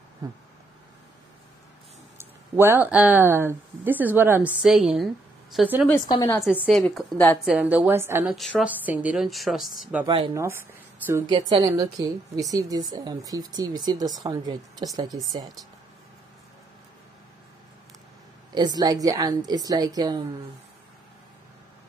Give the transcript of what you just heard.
Well, this is what I'm saying. So Tinubu is coming out to say that the West are not trusting. They don't trust Baba enough to tell him, okay, receive this 50, receive this 100, just like he said. It's like.